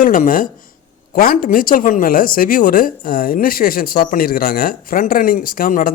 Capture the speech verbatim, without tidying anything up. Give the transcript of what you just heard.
நம்ம quant mutual fund மேலே SEBI ஒரு இன்வெஸ்டிகேஷன் ஸ்டார்ட் பண்ணியிருக்கிறாங்க. Front running scam நடந்த.